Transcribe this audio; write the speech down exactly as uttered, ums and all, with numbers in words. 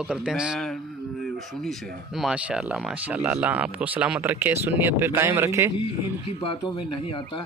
करते हैं? मैं सुन्नी से है। माशाअल्लाह माशाअल्लाह, अल्लाह आपको सलामत रखे, सुन्नियत पे कायम रखे। इनकी, इनकी बातों में नहीं आता।